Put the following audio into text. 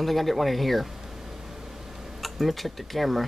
Something I didn't want to hear. Let me check the camera.